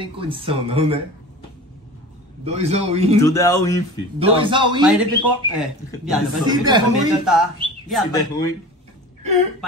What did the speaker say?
Tem condição não, né? Dois all-in. Tudo é all-in, fi. Dois all-in. Mas ele ficou. É, viado, mas ele ficou Se der com medo, ruim. tá? Viado, Se der ruim.